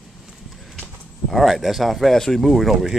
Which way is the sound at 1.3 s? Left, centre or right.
Centre.